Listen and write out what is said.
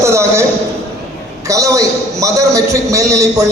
அடுத்ததாக கலவை mother matric மேல்நிலைப்பள்ளி.